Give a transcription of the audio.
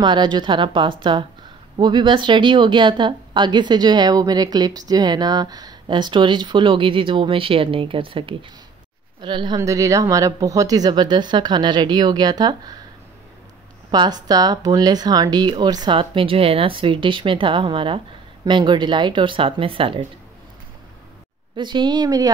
हमारा जो था ना पास्ता वो भी बस रेडी हो गया था। आगे से जो है वो मेरे क्लिप्स जो है ना स्टोरेज फुल हो गई थी तो वो मैं शेयर नहीं कर सकी। और अल्हम्दुलिल्लाह हमारा बहुत ही ज़बरदस्त सा खाना रेडी हो गया था। पास्ता, बोनलेस हांडी और साथ में जो है ना स्वीट डिश में था हमारा मैंगो डिलाइट और साथ में सैलड। बस यही है मेरी।